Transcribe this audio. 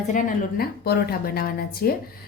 બાજરાના લોટના પરોઠા બનાવવાના છીએ.